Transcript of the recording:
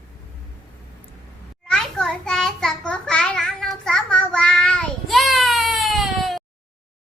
ไลค์กดแชร์ subscribe ร้านน้องสาวมาบายเย้